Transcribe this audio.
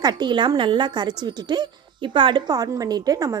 கட்டி இல்லாமல் நல்லா கரைச்சி விட்டுட்டு இப்போ அடுப்பு ஆன் பண்ணிவிட்டு நம்ம